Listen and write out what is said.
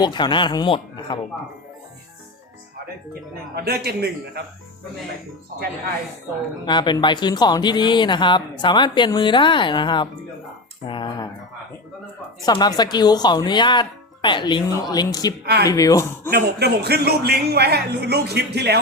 วกแถวหน้าทั้งหมดนะครับผม ออเดอร์เกรดหนึ่งนะครับ แคนไอโซ เป็นใบคืนของที่ดีนะครับ สามารถเปลี่ยนมือได้นะครับ สำหรับ skill ขออนุญาตแปะลิงก์คลิปรีวิว เดี๋ยวผมขึ้นรูปลิงก์ไว้ให้รูปคลิปที่แล้ว